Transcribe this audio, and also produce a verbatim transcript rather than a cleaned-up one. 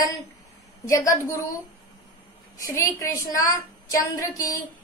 जगत गुरु श्री कृष्णा चंद्र की।